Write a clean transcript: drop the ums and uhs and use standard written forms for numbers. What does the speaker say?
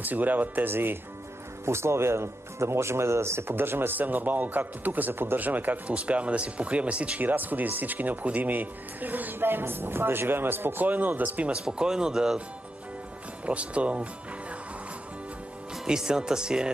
Осигуряват тези условия да можем да се поддържаме съвсем нормално, както тук се поддържаме, както успяваме да си покриеме всички разходи, всички необходими. И да живеем спокойно. Да живеем спокойно, да спиме спокойно, да просто истината си е.